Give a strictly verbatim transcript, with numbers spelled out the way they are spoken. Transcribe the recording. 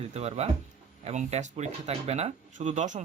দিতে পারবা এবং টেস্ট পরীক্ষা থাকবে না, শুধু দশম।